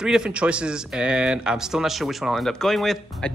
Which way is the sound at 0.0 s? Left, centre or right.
Centre.